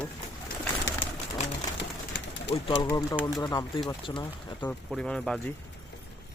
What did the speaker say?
ওই তলগরমটা বন্ধুরা নামতেই পারছে না, এত পরিমাণে বাজি।